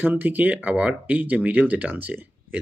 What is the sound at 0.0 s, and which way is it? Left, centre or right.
Speech, right.